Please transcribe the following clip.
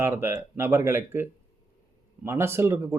சார்ந்த நபர்களுக்கு மனசில் இருக்கக்கூடிய